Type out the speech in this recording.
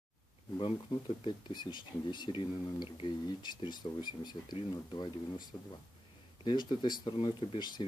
Банкнота 5000 тенге, серийный номер ГИ 483 02 92. Лежит этой стороной, то бишь.